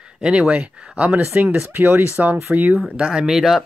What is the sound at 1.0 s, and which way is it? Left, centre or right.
Speech, right.